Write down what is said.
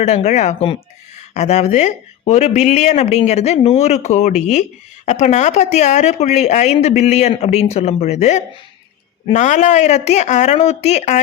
வருடங்கள் ஆகும். அதாவது 1 பில்லியன் அப்படிங்கிறது 100 கோடி. அப்போ 46.5 பில்லியன் அப்படின்னு சொல்லும் பொழுது 4600.